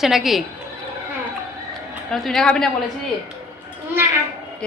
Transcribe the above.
নাকি? হ্যাঁ। কারণ তুই না খাবি না বলেছি। না।